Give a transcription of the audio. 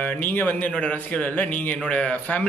நீங்கள் வந்து என்னோட ரசிகர்கள் இல்லை, நீங்கள் என்னோட ஃபேமிலி.